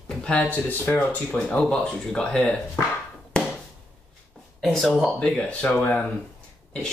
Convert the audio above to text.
Compared to the Sphero 2.0 box, which we got here, it's a lot bigger, so it